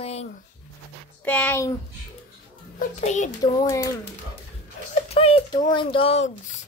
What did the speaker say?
Bang. What are you doing? What are you doing, dogs?